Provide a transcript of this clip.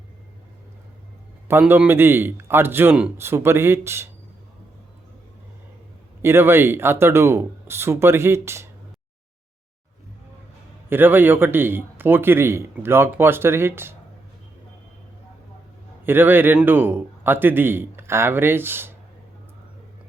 19 Arjun super hit. 20 Athadu super hit. 21 Pokiri blockbuster hit. 22 Athidhi average.